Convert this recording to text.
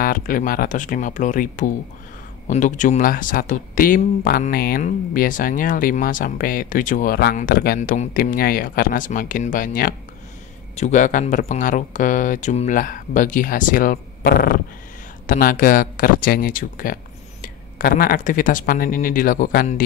550.000. Untuk jumlah satu tim panen biasanya 5-7 orang tergantung timnya ya, karena semakin banyak juga akan berpengaruh ke jumlah bagi hasil per tenaga kerjanya juga. Karena aktivitas panen ini dilakukan di